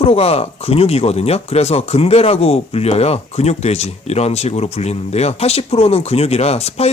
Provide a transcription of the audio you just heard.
80%가 근육이거든요. 그래서 근대라고 불려요. 근육돼지 이런 식으로 불리는데요. 80%는 근육이라.